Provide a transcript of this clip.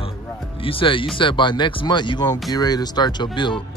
You said by next month you gonna get ready to start your build.